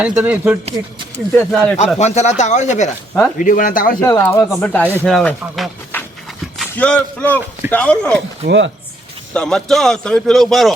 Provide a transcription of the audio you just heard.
અને તમે થોડું ઇન્ટરેસ્ટ ના લે એટલે. આ ફોન ચલાવતા આવડે છે પેલા? હા? વિડીયો બનાવતા આવડે છે? આવડે, કમ્પ્લીટ આવે છે, આવે. કયો પેલો ટાવર વાળો? હોવે. તમે તો તમે પેલો ઉભા રહો.